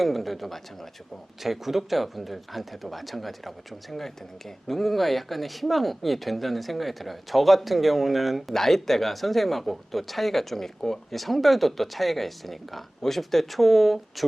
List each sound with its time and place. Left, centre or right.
0.0 s speech: centre